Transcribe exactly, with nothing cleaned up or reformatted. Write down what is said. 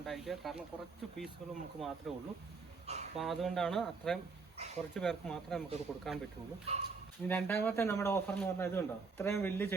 ഉണ്ടായിരിക്കുക. കാരണം കുറച്ച് പീസുകൾ നമുക്ക് മാത്രമേ ഉള്ളൂ. അപ്പോൾ അതുകൊണ്ടാണ് അത്രയും കുറച്ച് പേർക്ക് മാത്രമേ നമുക്കത് കൊടുക്കാൻ പറ്റുള്ളൂ. ഇനി രണ്ടാമത്തെ നമ്മുടെ ഓഫർ എന്ന് പറഞ്ഞാൽ ഇതുണ്ടോ, ഇത്രയും വലിയ.